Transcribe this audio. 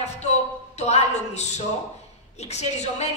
Αυτό το άλλο μισό, η ξεριζωμένη.